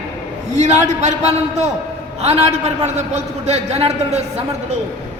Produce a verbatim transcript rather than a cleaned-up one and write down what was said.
ఈనాటి పరిపాలనతో ఆనాటి పరిపాలనతో పోల్చుకుంటే జనార్దనుడు సమర్థుడు.